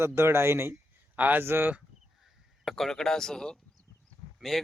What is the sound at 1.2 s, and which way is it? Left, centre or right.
Speech, right.